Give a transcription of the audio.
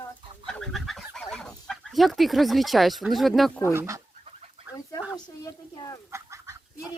Як ти їх розлічаєш? Вони ж однакові. У цього ще є таке.